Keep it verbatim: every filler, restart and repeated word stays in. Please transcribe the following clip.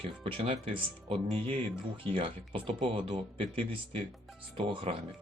Починайте з однієї-двох ягід, поступово до п'ятдесяти-ста грамів.